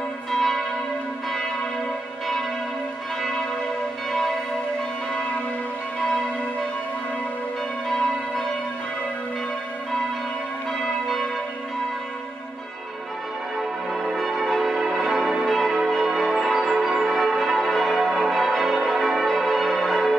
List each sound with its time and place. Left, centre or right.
0.3 s church bell: centre
14.1 s change ringing: centre